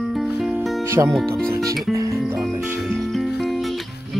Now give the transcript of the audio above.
ཤ་མོ་བཏབ་ས་བྱས། ད་ནང་བཞིན།